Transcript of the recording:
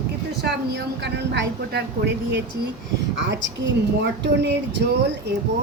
তো সব নিয়মকানুন ভাইফোঁটার করে দিয়েছি। আজকে মটনের ঝোল এবং।